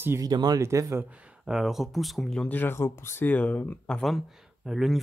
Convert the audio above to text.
Si évidemment les devs repoussent comme ils l'ont déjà repoussé avant le niveau.